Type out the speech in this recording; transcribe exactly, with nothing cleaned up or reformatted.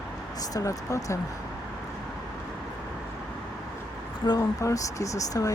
Sto lat potem królową Polski została.